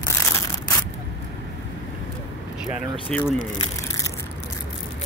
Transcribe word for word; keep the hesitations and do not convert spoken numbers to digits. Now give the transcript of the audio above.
Degeneracy removed.